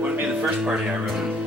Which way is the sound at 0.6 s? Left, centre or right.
Centre.